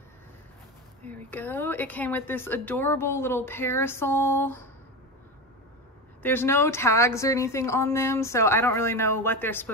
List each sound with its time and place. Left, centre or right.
1.0 s speech: centre
6.2 s speech: centre